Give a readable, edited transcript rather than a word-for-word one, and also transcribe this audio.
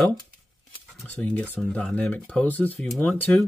So you can get some dynamic poses if you want to.